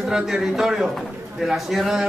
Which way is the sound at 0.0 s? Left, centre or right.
Centre.